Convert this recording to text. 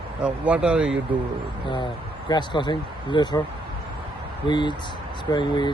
What are you do? Grass cutting, litter, weeds, spraying weeds.